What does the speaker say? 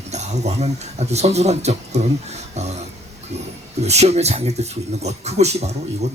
하고 하는 아주 선술한적 그런 그 시험의 장이 될 수 있는 것, 그것이 바로 이곳.